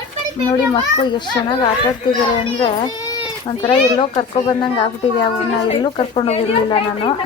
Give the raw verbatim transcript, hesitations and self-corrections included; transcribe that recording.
ನೋಡಿ, ಮಕ್ಕಳು ಎಷ್ಟು ಚೆನ್ನಾಗಿ ಆಟ ಆಡ್ತಿದ್ದಾರೆ ಅಂದರೆ ಒಂಥರ ಎಲ್ಲೋ ಕರ್ಕೊಬಂದಂಗೆ ಆಗ್ಬಿಟ್ಟಿದೆ. ಅವ್ರನ್ನ ಎಲ್ಲೂ ಕರ್ಕೊಂಡೋಗಿರ್ಲಿಲ್ಲ ನಾನು.